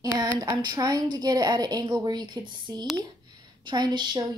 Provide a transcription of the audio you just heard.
And I'm trying to get it at an angle where you could see, trying to show